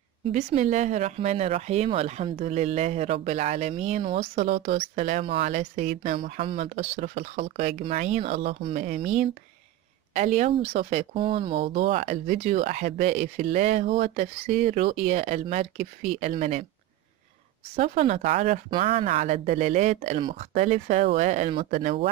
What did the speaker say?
بسم الله الرحمن الرحيم، والحمد لله رب العالمين، والصلاة والسلام على سيدنا محمد أشرف الخلق أجمعين، اللهم آمين. اليوم سوف يكون موضوع الفيديو أحبائي في الله هو تفسير رؤيا المركب في المنام. سوف نتعرف معا على الدلالات المختلفة والمتنوعة.